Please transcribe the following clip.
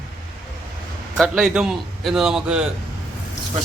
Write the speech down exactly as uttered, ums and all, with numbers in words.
കട്ട്ലേറ്റും ഇന്ന് നമുക്ക്.